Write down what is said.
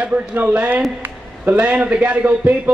Aboriginal land, the land of the Gadigal people.